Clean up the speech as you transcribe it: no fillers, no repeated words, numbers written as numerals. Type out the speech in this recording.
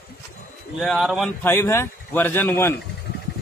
ये R15 है version 1।